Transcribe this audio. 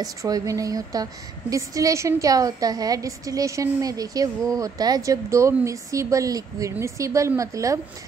Destroy भी नहीं होता। डिस्टिलेशन क्या होता है? डिस्टिलेशन में देखिए वो होता है जब दो miscible liquid, miscible मतलब